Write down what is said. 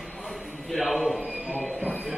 Yeah, I will.